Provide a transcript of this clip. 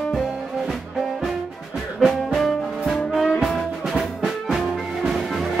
(no speech)